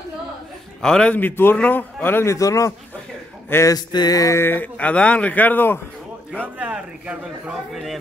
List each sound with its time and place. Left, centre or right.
0.8 s speech: centre
1.1 s speech: left
2.2 s a man's voice: left
3.6 s a sound: left
4.2 s a man's voice: left
4.7 s speech: centre
6.6 s speech: centre
7.7 s speech: centre